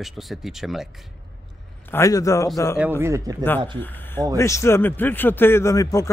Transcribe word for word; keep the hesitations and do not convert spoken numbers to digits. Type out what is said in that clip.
Što se tiče mlekare. Ajde da... da, Posle, evo vidjet ćete, da. Znači, ovo je... Vi ćete da mi pričate i da mi pokažete.